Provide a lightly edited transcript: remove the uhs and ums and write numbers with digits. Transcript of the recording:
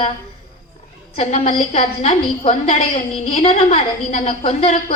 ಚನ್ನಮಲ್ಲಿಕಾರ್ಜುನ, ನೀ ಕೊಂದಡೆ ನೀನೇನಾರ ಮಾಡ, ನೀ ನನ್ನ ಕೊಂದರ.